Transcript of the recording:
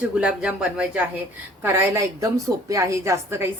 गुलाबजाम बनवायचे आहे. करायला एकदम सोपे आहे, जास्त काही.